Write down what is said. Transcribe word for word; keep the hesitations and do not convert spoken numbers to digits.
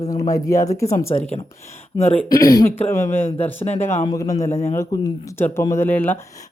നിങ്ങൾ മര്യാദയ്ക്ക് സംസാരിക്കണം എന്ന് പറയും. വിക്രം ദർശനം എന്റെ കാമുകനൊന്നുമല്ല, ഞങ്ങൾ ചെറുപ്പം മുതലേയുള്ള.